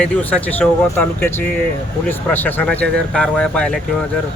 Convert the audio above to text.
काही दिवसाचे शेवगाव तालुक्याची पोलीस प्रशासनाच्या जर कारवाया पाहिल्या किंवा जर